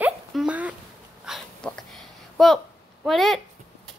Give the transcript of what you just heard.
My book. Well, what it?